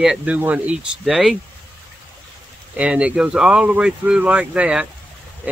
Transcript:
Yet do one each day, and it goes all the way through like that.